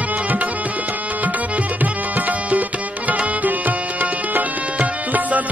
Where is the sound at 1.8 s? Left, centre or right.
Right.